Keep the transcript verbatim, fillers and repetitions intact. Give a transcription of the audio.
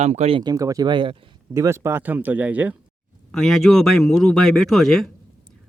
કામ કરીએ, કેમ કે પછી ભાઈ દિવસ પાથમતો જાય છે. અહીંયા જુઓ ભાઈ, મુરુભાઈ બેઠો છે.